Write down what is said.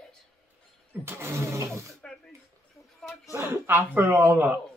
After all that.